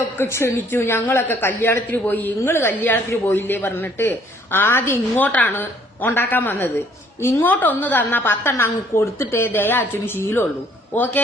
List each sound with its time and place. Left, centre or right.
0.2 s a man's voice: left
5.2 s a man's voice: left